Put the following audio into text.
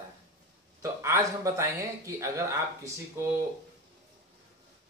तो आज हम बताएंगे कि अगर आप किसी को